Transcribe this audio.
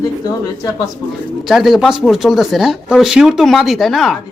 দেখতে হবে 4-5 পর। 4 থেকে 5 পর চলতেছে না? তবে শিওর তো মাদি, তাই না?